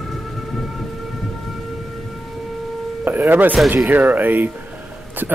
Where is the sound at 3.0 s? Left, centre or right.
Right.